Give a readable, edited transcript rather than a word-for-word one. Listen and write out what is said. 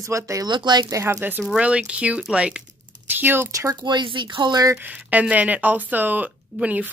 What they look like. They have this really cute, like, teal turquoisey color, and then it also, when you